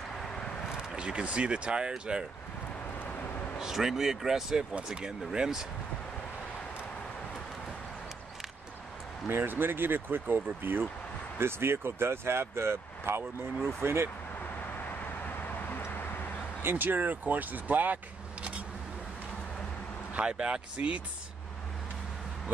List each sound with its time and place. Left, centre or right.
0.7 s speech: centre
3.5 s speech: centre
9.3 s speech: right
16.6 s speech: right
20.2 s speech: right